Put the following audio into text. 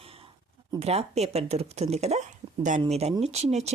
Graph paper దొరుకుతుంది కదా, దాని మీద అన్ని చిన్న.